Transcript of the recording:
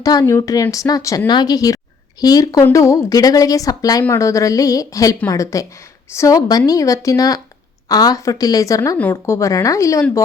ನ್ಯೂಟ್ರಿಯೆಂಟ್ಸ್ನ ಚೆನ್ನಾಗಿ ಹೀರ್ಕೊಂಡು ಗಿಡಗಳಿಗೆ ಸಪ್ಲೈ ಮಾಡೋದರಲ್ಲಿ ಹೆಲ್ಪ್ ಮಾಡುತ್ತೆ. ಸೊ ಬನ್ನಿ, ಇವತ್ತಿನ ಆ ಫರ್ಟಿಲೈಸರ್ನ ನೋಡ್ಕೊಬರೋಣ. ಇಲ್ಲಿ ಒಂದು.